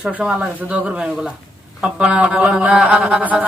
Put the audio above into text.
সবসময় আল্লাহর কাছে দোয়া করবেন এগুলা। রব্বানা যালামনা।